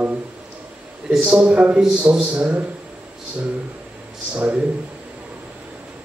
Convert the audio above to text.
It's so happy, so sad, so excited.